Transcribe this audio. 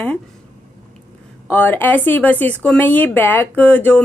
है। और ऐसे ही बस इसको मैं ये बैक जो